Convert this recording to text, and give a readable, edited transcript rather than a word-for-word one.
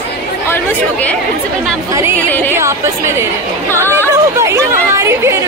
Almost हो गए। Principal ma'am को अरे ये आपस में दे रहे हैं। हाँ भाई हमारी।